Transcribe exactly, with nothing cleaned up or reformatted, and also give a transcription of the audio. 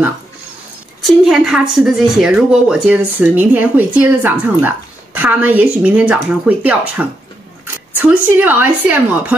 呢。今天他吃的这些，如果我接着吃，明天会接着长秤的。他呢，也许明天早上会掉秤。从心里往外羡慕，朋。